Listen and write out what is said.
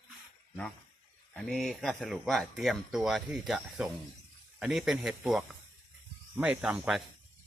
เนาะ อันนี้ก็สรุปว่าเตรียมตัวที่จะส่ง อันนี้เป็นเห็ดปวก ไม่ต่ำกว่า